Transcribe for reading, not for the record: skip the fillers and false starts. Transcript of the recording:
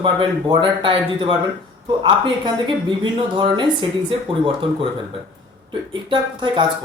পারবেন, border type দিতে পারবেন। তো আপনি এখান থেকে বিভিন্ন ধরনের সেটিংসের পরিবর্তন করে ফেলবেন। তো এটা কোথায় কাজ?